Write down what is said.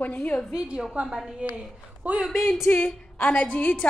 Kwenye hiyo video kwamba ni yeye. Huyu binti anajiita.